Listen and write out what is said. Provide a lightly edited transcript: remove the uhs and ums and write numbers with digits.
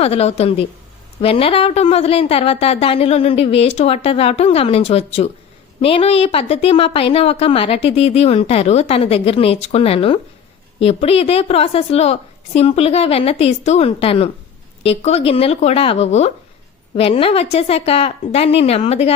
మొదలవుతుంది. వెన్న రావటం మొదలైన తర్వాత దానిలో నుండి వేస్ట్ వాటర్ రావటం గమనించవచ్చు. నేను ఈ పద్ధతి మా పైన ఒక మరాఠీ దీది ఉంటారు, తన దగ్గర నేర్చుకున్నాను. ఎప్పుడు ఇదే ప్రాసెస్లో సింపుల్గా వెన్న తీస్తూ ఉంటాను. ఎక్కువ గిన్నెలు కూడా అవ్వవు. వెన్న వచ్చేసాక దాన్ని నెమ్మదిగా